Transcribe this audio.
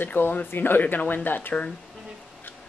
Golem if you know you're gonna win that turn.